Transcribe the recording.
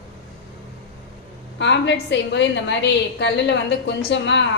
omelette செய்யும்போது இந்த மாதிரி கல்லில் வந்து கொஞ்சமாக